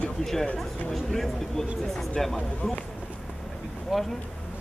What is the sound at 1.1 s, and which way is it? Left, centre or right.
Speech, centre.